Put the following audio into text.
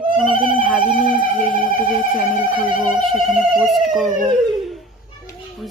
কোনোদিন ভাবিনি যে ইউটিউবে চ্যানেল খুলবো, সেখানে পোস্ট করব।